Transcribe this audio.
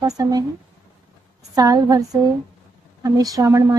का समय है। साल भर से हमें श्रावण मास।